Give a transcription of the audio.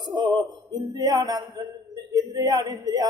ইন্দ্রিয়াণীন্দ্রিয়া।